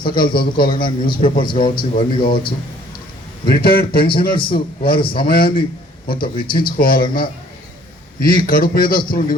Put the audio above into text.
పుస్తకాలు చదువుకోవాలన్నా, news papers కావచ్చు, ఇవన్నీ కావచ్చు, రిటైర్డ్ పెన్షనర్స్ వారి సమయాన్ని కొంత వెచ్చించుకోవాలన్నా, ఈ కడుపేదస్తులు.